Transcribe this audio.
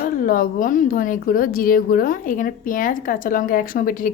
লবণ, ধনে গুঁড়ো, জিরে গুঁড়ো, এখানে পেঁয়াজ, কাঁচা লঙ্কা একসঙ্গে বেটে।